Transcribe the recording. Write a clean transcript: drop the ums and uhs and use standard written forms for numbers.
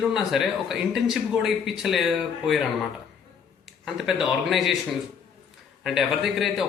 ఉన్నా సరే ఒక ఇంటర్న్షిప్ కూడా ఇప్పించలేకపోయారు అనమాట. అంత పెద్ద ఆర్గనైజేషన్ అంటే ఎవరి దగ్గర అయితే.